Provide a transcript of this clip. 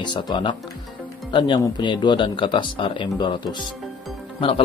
Satu anak dan yang mempunyai dua dan ke atas RM200. Manakala